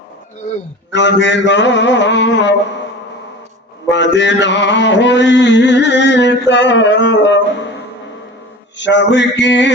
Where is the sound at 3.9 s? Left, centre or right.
Left.